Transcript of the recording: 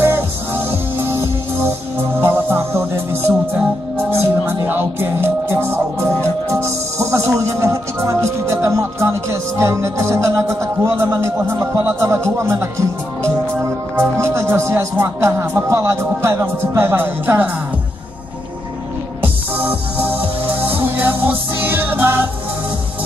Palataan todellisuuteen, silmäni aukee hetkeksi. Mut mä suljen ne heti, kun mä pystyn jättämään matkaani kesken. Et jos ei tänään koita kuolema, niin voihan mä palata vaikka huomennakin. Mitä jos jäis vaan tähän? Mä palaan joku päivä, mut se päivä ei oo tänään. Sulje mun silmät.